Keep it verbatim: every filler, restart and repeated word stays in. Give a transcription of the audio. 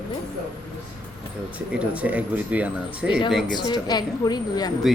এটা হচ্ছে এটা হচ্ছে এক ভরি দুই আনা আছে এই এটা হচ্ছে এক ব্যাঙ্গেলসটা দেখেন। ভরি দুই আনা। দুই।